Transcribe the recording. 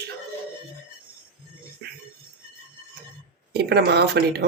இப்போ நம்ம ஆஃப் பண்ணிட்டோம்.